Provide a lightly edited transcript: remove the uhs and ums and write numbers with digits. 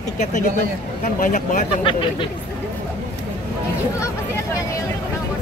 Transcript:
Tiketnya gitu kan banyak banget yang baru. Itu apa sih yang